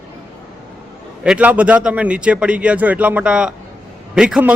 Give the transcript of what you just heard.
એટલા બધા તમે નીચે પડી ગયા છો, એટલા મોટા ભીખ.